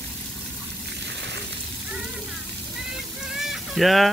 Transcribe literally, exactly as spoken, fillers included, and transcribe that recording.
Yeah.